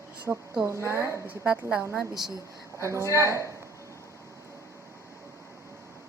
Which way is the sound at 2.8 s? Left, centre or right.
Right.